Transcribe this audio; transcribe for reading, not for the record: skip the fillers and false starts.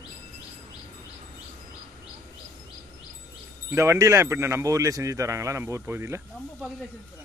இந்த வண்டியெலாம் எப்படி நம்ம ஊர்லேயே செஞ்சு தராங்களா? நம்ம ஊர் பகுதியில்? நம்ம பகுதியில் செஞ்சு தராங்க.